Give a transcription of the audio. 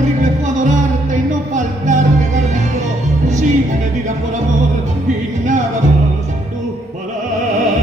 Horrible fue adorarte y no faltarte, darme yo sin medida por amor y nada más tus palabras.